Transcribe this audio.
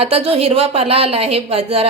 आता जो हिरवा पाला आला आहे बाजारात.